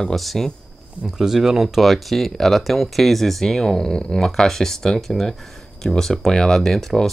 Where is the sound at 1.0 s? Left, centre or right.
Centre.